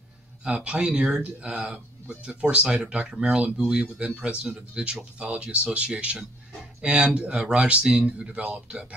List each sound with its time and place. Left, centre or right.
0.4 s speech: centre
1.2 s speech: right
1.7 s speech: centre